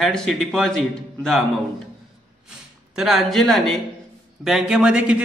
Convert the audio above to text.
Had she deposit the amount? तर अंजेलाने बँकेमध्ये किती